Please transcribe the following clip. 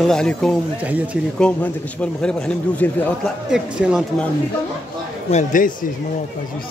الله عليكم وتحياتي لكم. عندك شباب المغرب، حنا مدوزين في عطله excellente مع عمي. Well, this is Morocco as you.